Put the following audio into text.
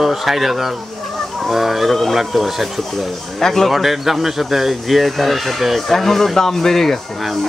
60,000 এরকম লাগতে পারে, 60-70 হাজার। রডের দামের সাথে জিআই তারের সাথে এখন তো দাম বেড়ে গেছে। হ্যাঁ।